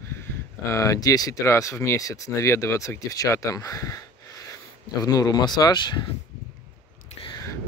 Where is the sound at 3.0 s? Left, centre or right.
Left.